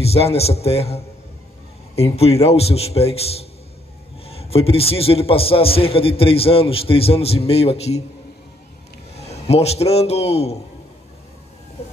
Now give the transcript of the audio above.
Pisar nessa terra, empoeirar os seus pés. Foi preciso ele passar cerca de 3 anos, 3 anos e meio aqui, mostrando.